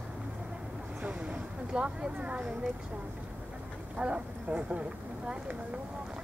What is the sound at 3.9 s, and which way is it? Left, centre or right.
Speech, right.